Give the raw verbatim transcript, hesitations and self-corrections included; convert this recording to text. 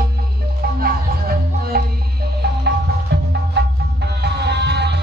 Kajeun teuing.